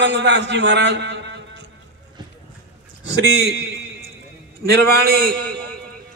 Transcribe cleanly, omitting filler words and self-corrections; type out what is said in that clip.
Das ji Maharaj, Shri Nirvani.